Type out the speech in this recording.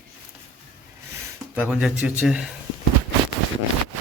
তো এখন যাচ্ছি হচ্ছে।